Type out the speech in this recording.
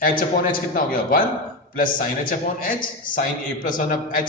H upon h कितना हो गया 1 plus sine h upon h sine a plus 1 h।